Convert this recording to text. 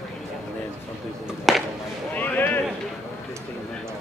And then some people, you know, don't like that. $1,500.